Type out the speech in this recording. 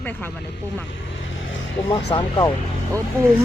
ไปค่ะวันนี้ปูมัก ผมมัก39 โอ้ปู